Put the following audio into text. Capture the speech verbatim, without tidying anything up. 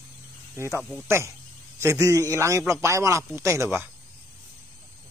Ini tak putih. Sing diilangi plepake malah putih lho, Mbah.